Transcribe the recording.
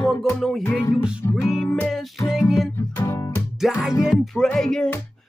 One gonna hear you screaming, singing, dying, praying.